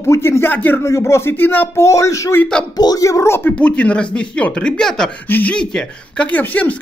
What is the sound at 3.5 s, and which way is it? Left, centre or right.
Speech, centre.